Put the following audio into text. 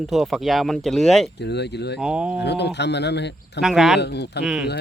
ถั่วฝักยาวมันจะเลื้อย จะเลื้อยจะเลื้อย อ๋อ อันนั้นต้องทำอันนั้นนะฮะทำ นั่งร้าน เครือทำเครือให้